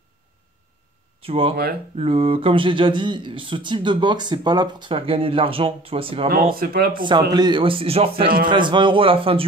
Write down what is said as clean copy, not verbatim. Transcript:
Tu vois. Ouais. Comme j'ai déjà dit, ce type de box, c'est pas là pour te faire gagner de l'argent. Tu vois, c'est vraiment. Non, c'est pas là pour c'est un ouais, c'est genre, il te reste 20 € à la fin du